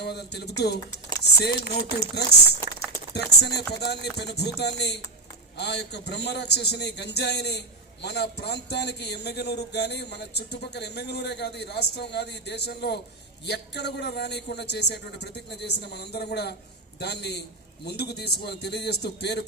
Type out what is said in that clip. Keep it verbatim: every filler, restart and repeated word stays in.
ధన్యవాదాలు తెలుపుతూ, say no to drugs. Drugs అనే పదాన్ని, పెనుభూతాన్ని, ఆ యొక్క బ్రహ్మరాక్షసుని, గంజాయిని మన ప్రాంతానికి, ఎమ్మిగనూరుకు కానీ, మన చుట్టుపక్కల ఎమ్మిగనూరే కాదు, ఈ రాష్ట్రం కాదు, ఈ దేశంలో ఎక్కడ కూడా రానియకుండా చేసేటువంటి ప్రతిజ్ఞ చేసిన మనందరం కూడా దాన్ని ముందుకు తీసుకోవాలని తెలియజేస్తూ పేరు.